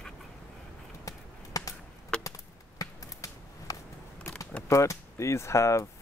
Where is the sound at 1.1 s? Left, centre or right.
Left.